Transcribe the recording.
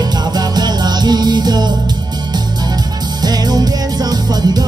La bella vita e nun pienze a faticà.